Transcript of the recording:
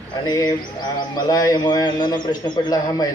आणि मला MY अण्णांना प्रश्न पडला, हा महिला.